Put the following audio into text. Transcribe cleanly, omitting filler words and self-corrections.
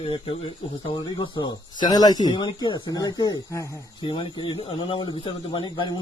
একটা উপস্থাপনা করছো। চ্যানেল আইসি। সেই মানিককে চ্যানেল আইতে। হ্যাঁ হ্যাঁ। সেই মানিক ওনার নাম হলো বিচারপতি মানিক, বাড়ি।